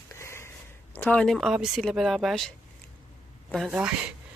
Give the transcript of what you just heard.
Tanem abisiyle beraber ben ay.